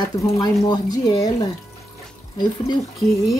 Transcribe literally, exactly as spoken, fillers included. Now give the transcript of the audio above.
Gatos vão lá e mordem ela. Aí eu falei, o quê?